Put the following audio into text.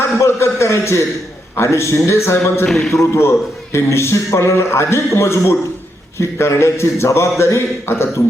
हात बळकट करायचे आणि शिंदे साहेबांचं नेतृत्व हे निश्चितपणानं अधिक मजबूत ही करण्याची जबाबदारी आता तुम.